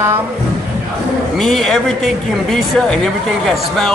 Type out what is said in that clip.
Me, everything Kimbisa and everything that smells.